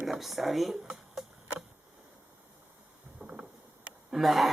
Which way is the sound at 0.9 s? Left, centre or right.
Centre.